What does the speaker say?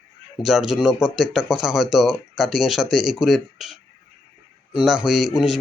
যার জন্য প্রত্যেকটা কথা হয়তো কাটিংয়ের সাথে একুরেট না হয়ে 19।